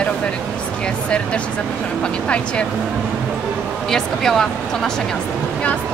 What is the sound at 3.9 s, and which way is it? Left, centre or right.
Speech, centre.